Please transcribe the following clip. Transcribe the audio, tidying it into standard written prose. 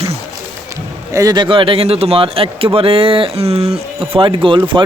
এই যে দেখো, এটা কিন্তু তোমার একেবারে white gold.